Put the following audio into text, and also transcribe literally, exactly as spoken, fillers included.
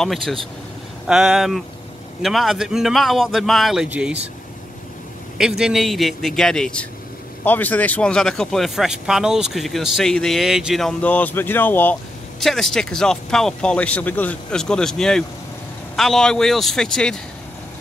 Kilometres. Um, no matter the, no matter what the mileage is, if they need it, they get it. Obviously this one's had a couple of fresh panels because you can see the aging on those, but you know what? Take the stickers off, power polish, they'll be good, as good as new. Alloy wheels fitted.